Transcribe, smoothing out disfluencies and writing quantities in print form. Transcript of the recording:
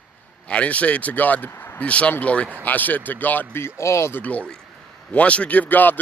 I didn't say to God be some glory. I said to God be all the glory. Once we give God the